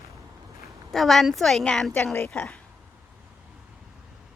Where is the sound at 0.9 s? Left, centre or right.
Centre.